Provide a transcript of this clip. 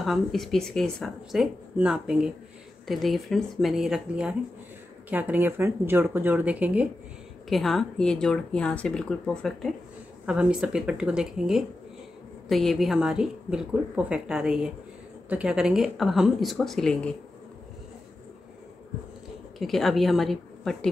हम इस पीस के हिसाब से नापेंगे। तो देखिए फ्रेंड्स, मैंने ये रख लिया है। क्या करेंगे फ्रेंड्स, जोड़ को जोड़ देखेंगे कि हाँ ये जोड़ यहाँ से बिल्कुल परफेक्ट है। अब हम इस सफ़ेद पट्टी को देखेंगे तो ये भी हमारी बिल्कुल परफेक्ट आ रही है। तो क्या करेंगे, अब हम इसको सिलेंगे, क्योंकि अब ये हमारी पट्टी।